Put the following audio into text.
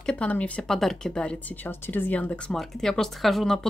Она мне все подарки дарит сейчас через Яндекс.Маркет. Я просто хожу на